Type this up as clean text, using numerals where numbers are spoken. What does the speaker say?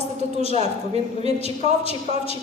Ту жертву. Він чекав, чекав, чекав.